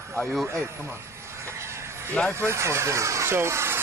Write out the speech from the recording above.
Are you? Hey, come on. Knife for this. So.